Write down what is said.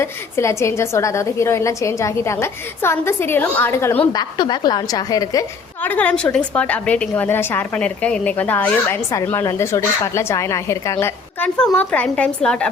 சில சேஞ்சஸோட, அதாவது ஹீரோயின்லாம் சேஞ்ச் ஆகிட்டாங்க. ஸோ அந்த சீரியலும் ஆடுகளமும் back to back launch ஆக இருக்கு. ஆடுகளம் shooting spot update இங்கே வந்து நான் ஷேர் பண்ணியிருக்கேன். இன்னைக்கு வந்து ஆயூப் அண்ட் சல்மான் வந்து ஷூட்டிங் ஸ்பாட்ல ஜாயின் ஆகியிருக்காங்க. கன்ஃபார்மாக prime time slot.